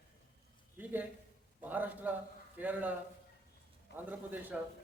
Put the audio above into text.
ಹೀಗೆ ಮಹಾರಾಷ್ಟ್ರ, ಕೇರಳ, ಆಂಧ್ರ ಪ್ರದೇಶ.